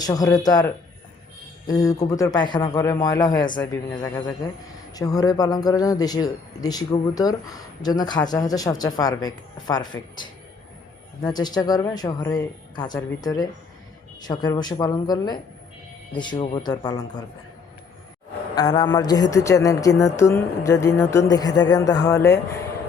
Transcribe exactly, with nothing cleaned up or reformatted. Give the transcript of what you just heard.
শহরে তো আর কবুতর পায়খানা করে ময়লা হয়ে যায় বিভিন্ন জায়গায় জায়গায়। শহরে পালন করার জন্য দেশি দেশি কবুতর জন্য খাঁচা হচ্ছে সবচেয়ে পারফেক্ট পারফেক্ট। আপনারা চেষ্টা করবেন শহরে খাঁচার ভিতরে শখের বসে পালন করলে দেশি কবুতর পালন করবেন। আর আমার যেহেতু চ্যানেলটি নতুন, যদি নতুন দেখে থাকেন তাহলে।